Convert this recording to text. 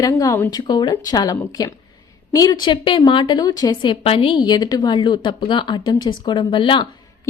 స్థిరంగా ఉంచుకోవడం చాలా ముఖ్యం. మీరు చెప్పే మాటలు, చేసే పని ఎదుటి వాళ్ళు తప్పుగా అర్థం చేసుకోవడం వల్ల.